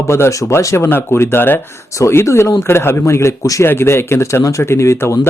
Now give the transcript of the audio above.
ಹಬ್ಬದ ಶುಭಾಶಯವನ್ನ ಕೋರಿದ್ದಾರೆ. ಸೊ ಇದು ಎಲ್ಲ ಒಂದ್ ಕಡೆ ಅಭಿಮಾನಿಗಳಿಗೆ ಖುಷಿಯಾಗಿದೆ. ಯಾಕೆಂದ್ರೆ ಚಂದನ್ ಶೆಟ್ಟಿ ನಿವೇದಿತಾ.